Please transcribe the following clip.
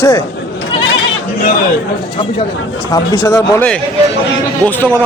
26,000 বলে। গোস্ত কত?